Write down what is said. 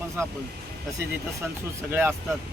आपण तसेच इथं सणसूद सगळे असतात.